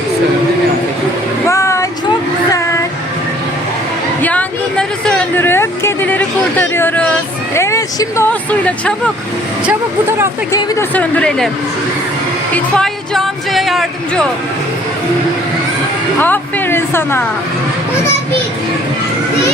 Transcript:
Vay, çok güzel. Yangınları söndürüp kedileri kurtarıyoruz. Evet, şimdi o suyla çabuk. Çabuk bu taraftaki evi de söndürelim. İtfaiyeci amcaya yardımcı ol. Aferin sana. Bu da bir.